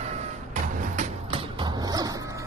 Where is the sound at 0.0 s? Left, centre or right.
Right.